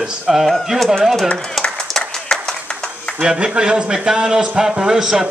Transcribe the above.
A few of our other, we have Hickory Hills McDonald's, Paparusso